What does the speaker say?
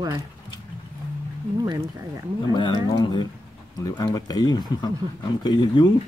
Rồi. Muốn mềm xả gạ muốn. Cái mè này ngon thiệt. Liệu ăn phải kỹ, ăn kỹ thì dướng.